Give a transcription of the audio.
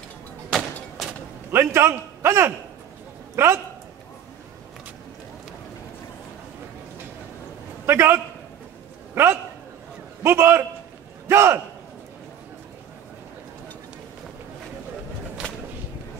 Lencang kanan. Gerak. Tegak. Gerak. Bubar. Jalan.